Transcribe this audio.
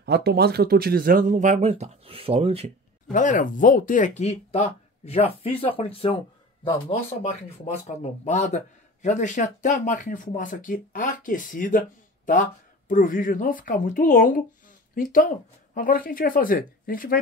A tomada que eu estou utilizando não vai aguentar. Só um minutinho. Galera, voltei aqui, tá? Já fiz a conexão da nossa máquina de fumaça com a tomada. Já deixei até a máquina de fumaça aqui aquecida, tá? Para o vídeo não ficar muito longo. Então, agora o que a gente vai fazer? A gente vai